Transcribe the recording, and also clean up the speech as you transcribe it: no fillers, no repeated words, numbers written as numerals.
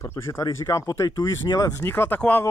Protože tady, říkám, po té tuji vznikla taková